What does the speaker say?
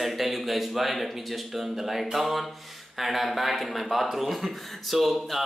I'll tell you guys why. Let me just turn the light on, and I'm back in my bathroom. So